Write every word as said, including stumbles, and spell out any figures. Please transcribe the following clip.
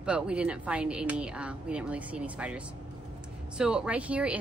But we didn't find any, uh, we didn't really see any spiders. So right here